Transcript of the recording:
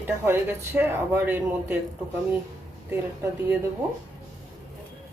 এটা হয়ে গেছে। আবার এর মধ্যে একটু আমি তেলটা দিয়ে দেবো।